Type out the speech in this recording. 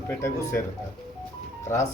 ಪೇಟೆಗೂ ಸೇರುತ್ತೆ ಕ್ರಾಸ್.